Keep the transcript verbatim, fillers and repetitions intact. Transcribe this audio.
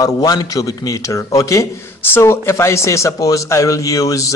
one cubic meter. Okay, so if I say suppose I will use.